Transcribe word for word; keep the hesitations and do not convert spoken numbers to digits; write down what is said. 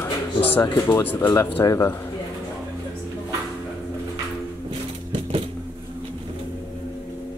The circuit boards that are left over.